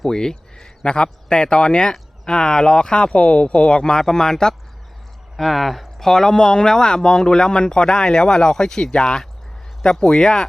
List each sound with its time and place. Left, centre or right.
0.0 s speech: left
5.4 s speech: centre
6.1 s speech: centre